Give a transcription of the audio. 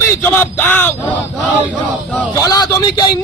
জবাব দাও। জলাজমিকে।